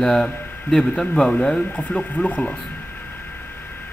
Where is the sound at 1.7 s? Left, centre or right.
Left.